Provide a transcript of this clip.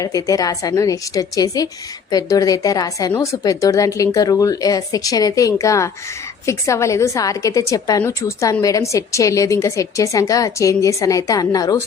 అయితే రాశాను. నెక్స్ట్ వచ్చేసి పెద్దోడిది అయితే రాశాను. సో పెద్దోడి దాంట్లో ఇంకా రూల్ సెక్షన్ అయితే ఇంకా ఫిక్స్ అవ్వలేదు. సార్కి అయితే చెప్పాను, చూస్తాను మేడం, సెట్ చేయలేదు, ఇంకా సెట్ చేశాక చేంజ్ చేశాను అయితే అన్నారు.